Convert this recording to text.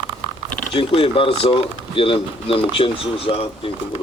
Dziękuję bardzo wielebnemu księdzu za piękną.